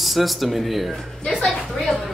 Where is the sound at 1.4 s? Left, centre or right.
Centre.